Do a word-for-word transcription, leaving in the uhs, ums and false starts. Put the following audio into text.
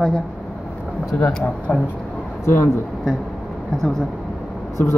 一下，这个啊，插进去，这样子，对，看是不是？是不是？